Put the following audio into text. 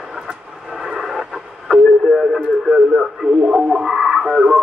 QSL, QSL, merci beaucoup. Je